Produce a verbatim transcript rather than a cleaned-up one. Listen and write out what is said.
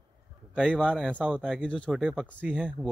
कई बार ऐसा होता है कि जो छोटे पक्षी हैं वो।